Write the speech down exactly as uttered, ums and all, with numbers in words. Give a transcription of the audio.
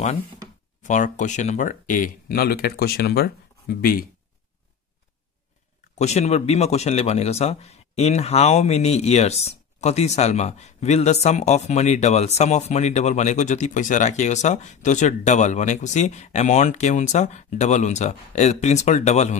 One for question number A. Now look at question number B. Question number B मा क्वेसनले भनेको छ, in how many years, कति सालमा, will the sum of money double? Sum of money double भनेको जति पैसा राखिएको छ त्यो चाहिँ डबल भनेपछि एमाउन्ट के हुन्छ? डबल हुन्छ, ए प्रिन्सिपल डबल।